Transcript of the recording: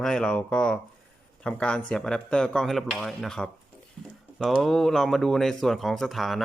ให้เราก็ ทำการเสียบอะแดปเตอร์กล้องให้เรียบร้อยนะครับ แล้วเรามาดูในส่วนของสถานะ